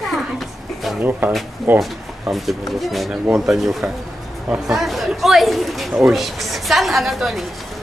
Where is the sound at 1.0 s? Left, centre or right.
Right.